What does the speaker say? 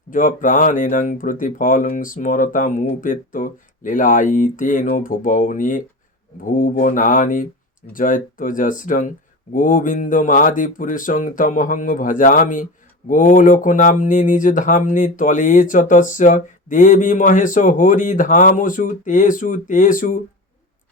য প্রাণিনাং প্রতিফলং স্মরতামুপেত্য লীলায়িতেন ভুবনানি জয়ত্যজস্রং গোবিন্দমাদিপুরুষং তমহং ভজামি। গোলোকনাম্নি নিজ ধাম্নি তলে চ তস্য দেবী মহেশ হরিধামসু তেষু তেষু।